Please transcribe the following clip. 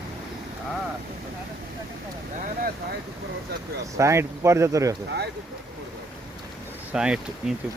હા, ના ના, 60 ઉપર વરસાદ થયો. 60 ઉપર જતો રહ્યો છે. 60 ઉપર. 60 ઇંચ.